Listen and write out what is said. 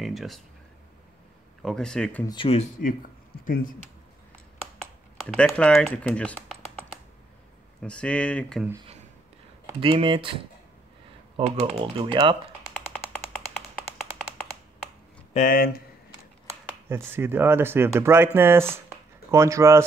Just okay, so you can choose, you can the backlight, you can just, you can see, you can dim it or go all the way up. And let's see the other, so you have the brightness, contrast.